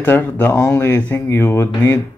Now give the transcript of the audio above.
The only thing you would need